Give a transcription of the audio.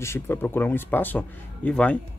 Chip vai procurar um espaço, ó, e vai.